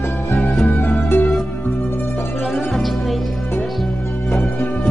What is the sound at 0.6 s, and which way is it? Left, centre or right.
Music, left.